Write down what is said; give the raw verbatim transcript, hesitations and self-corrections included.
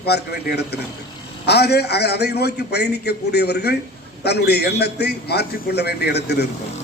பார்க்க வேண்டிய இடத்தில் இருக்கு. ஆக அதை நோக்கி பயணிக்கக்கூடியவர்கள் தன்னுடைய எண்ணத்தை மாற்றிக்கொள்ள வேண்டிய இடத்தில் இருக்கும்.